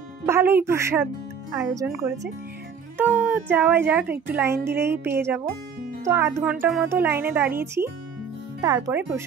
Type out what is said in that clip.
ভালোই প্রসাদ আয়োজন করেছে। তো যাওয়াই যাক, একটু লাইন দিলেই পেয়ে যাব। তো আধ ঘন্টা মতো লাইনে দাঁড়িয়েছি, তারপরে প্রসাদ।